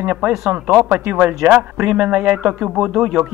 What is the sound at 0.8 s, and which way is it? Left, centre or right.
Speech, right.